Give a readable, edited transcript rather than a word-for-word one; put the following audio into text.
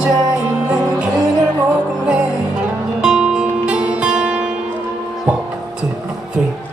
앉아있는 그녀를 보곤 해. 1, 2, 3.